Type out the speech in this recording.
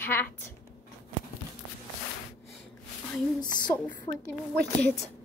Cat. I'm so freaking wicked.